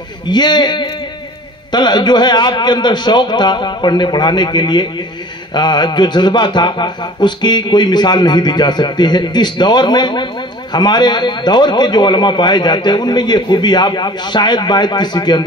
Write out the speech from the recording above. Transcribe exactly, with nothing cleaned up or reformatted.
ये तल जो है आपके अंदर शौक था पढ़ने पढ़ाने के लिए, जो जज्बा था उसकी कोई मिसाल नहीं दी जा सकती है। इस दौर में हमारे दौर के जो उलमा पाए जाते हैं उनमें ये खूबी आप शायद बायद किसी के अंदर।